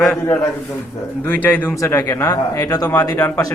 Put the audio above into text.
দুইটাই দুমসে ডাকে না? হ্যাঁ। এটা তো মাদি ডান পাশে।